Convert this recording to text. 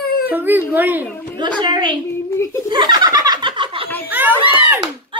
Go, Sherry.